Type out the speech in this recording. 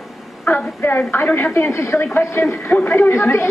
I don't have to answer silly questions. I don't have to.